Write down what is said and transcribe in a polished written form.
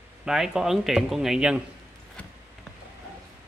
Đáy có ấn triện của nghệ nhân.